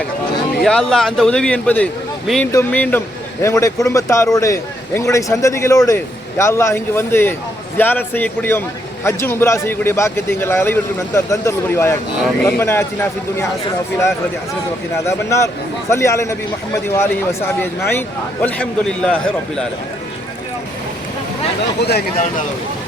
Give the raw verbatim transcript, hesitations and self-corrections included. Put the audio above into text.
யா அல்லாஹ், அந்த உதவி என்பது மீண்டும் மீண்டும் எங்களுடைய குடும்பத்தாரோடு, எங்களுடைய சந்ததிகளோடு யா அல்லாஹ் இங்கு வந்து ஜியாரத் செய்யக்கூடிய, ஹஜ்ஜு உம்ரா செய்யக்கூடிய பாக்கியத்தை எங்கள் அனைவருக்கும் நந்த தந்தருள் புரிவாயாக. ربنا آتنا في الدنيا حسنة وفي الآخرة حسنة وقنا عذاب النار. صل على النبي محمد وآله وصحبه أجمعين والحمد لله رب العالمين.